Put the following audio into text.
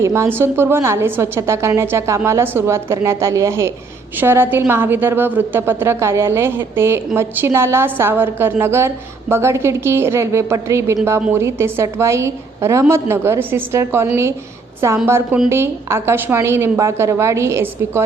मान्सूनपूर्व नाले स्वच्छता करण्याच्या कामाला सुरुवात करण्यात आली आहे. शहरातील महाविदर्भ वृत्तपत्र कार्यालय ते मच्छीनाला, सावरकर नगर, बगडखिडकी, रेल्वे पटरी, बिनबा मोरी ते सटवाई, Rahmat Nagar, sister colony, Chambharkundi, Akashvani, Nimbalkarwadi, SP.